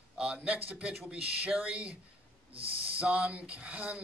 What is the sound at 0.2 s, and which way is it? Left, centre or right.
A man's voice, centre.